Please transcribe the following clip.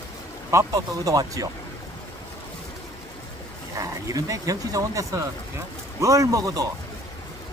밥도 또 얻어왔지요. 야, 이런데 경치 좋은 데서 뭘 먹어도.